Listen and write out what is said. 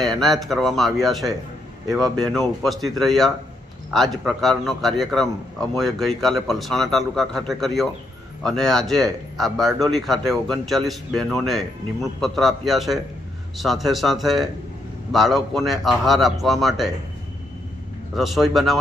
એનાયત કરવામાં આવ્યા છે એવા બહેનો ઉપસ્થિત રહ્યા. આ જ પ્રકારનો કાર્યક્રમ અમોએ ગઈકાલે પલસાણા તાલુકા ખાતે કર્યો અને આજે આ બારડોલી ખાતે 39 બહેનોને નિમણૂક પત્ર આપ્યા છે. સાથે સાથે બાળકોને આહાર આપવા માટે રસોઈ બનાવવા.